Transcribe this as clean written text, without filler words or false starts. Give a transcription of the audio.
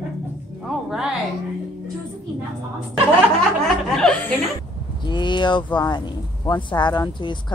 All right. Josephine, that's awesome. Giovanni wants to add on to his